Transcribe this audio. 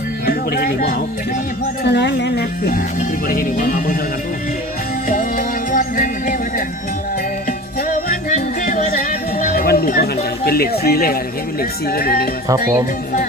บ่ได้เห็นอีกบ่เอา นั่นแหละนั่นแหละ ที่บ่ได้เห็นอีกบ่เอาเบิ่งเท่ากันดู แต่วันลูกมันหันกันเป็นเหล็กซีเลยอันนี้เป็นเหล็กซีก็เลยเลย ครับผม